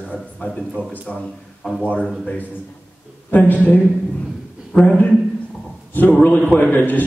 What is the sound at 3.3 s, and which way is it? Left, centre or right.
Speech, left.